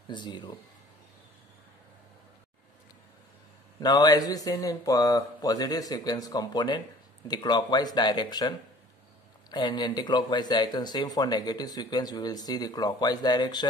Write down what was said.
0. Now as we seen in positive sequence component, the clockwise direction and anti-clockwise direction, same for negative sequence, we will see the clockwise direction.